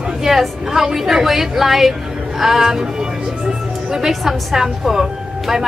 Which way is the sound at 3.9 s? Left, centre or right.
Centre.